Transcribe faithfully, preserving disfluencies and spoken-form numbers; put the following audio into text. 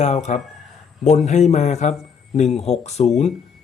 ก้า ครับ บนให้มาครับ หนึ่งหกศูนย์